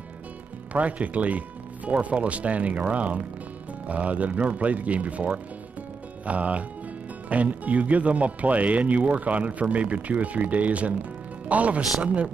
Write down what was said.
Practically four fellows standing around that have never played the game before, and you give them a play and you work on it for maybe 2 or 3 days, and all of a sudden it